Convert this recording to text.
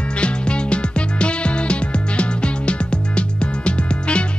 (no speech)